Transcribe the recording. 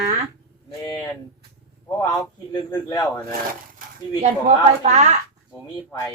แม่น เพราะว่าเฮาคิดลึกๆแล้วหั้นนะ ชีวิตของลาวนี่ ຢ້ານຜົວໄປປະ ບໍ່ມີໃຜ